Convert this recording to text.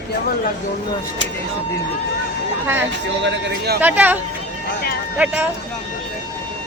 কেমন লাগছে অন্য স্টেটে এসে দিল্লি? হ্যাঁ, টাটা টাটা।